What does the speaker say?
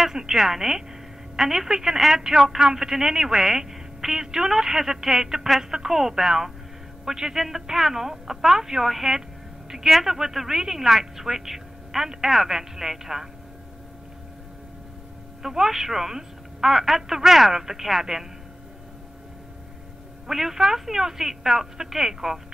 Pleasant journey, and if we can add to your comfort in any way, please do not hesitate to press the call bell, which is in the panel above your head, together with the reading light switch and air ventilator. The washrooms are at the rear of the cabin. Will you fasten your seat belts for takeoff,